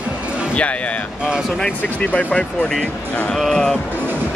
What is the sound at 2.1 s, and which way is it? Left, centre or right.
Speech, centre.